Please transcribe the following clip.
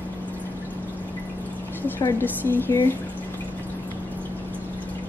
This is hard to see here.